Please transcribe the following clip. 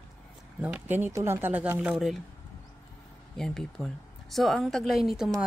No? Ganito lang talaga ang laurel. Yan, people. So, ang taglay nito, mga